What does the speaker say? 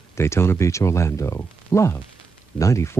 Daytona Beach, Orlando. Love 94.